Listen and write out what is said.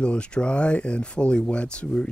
Those dry and fully wets.